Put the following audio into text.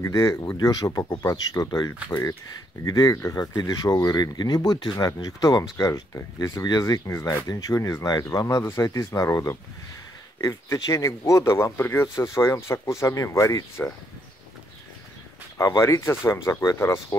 Где дешево покупать что-то, где какие дешевые рынки. Не будете знать, кто вам скажет-то, если вы язык не знаете, ничего не знаете. Вам надо сойтись с народом. И в течение года вам придется в своем соку самим вариться. А вариться в своем соку — это расход.